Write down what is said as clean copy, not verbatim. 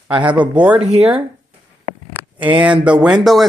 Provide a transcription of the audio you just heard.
I have a board here, and the window is